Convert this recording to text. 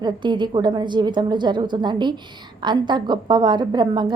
ప్రతిదీ కూడా మన జీవితంలో జరుగుతుందండి. అంత గొప్పవారు బ్రహ్మంగారు.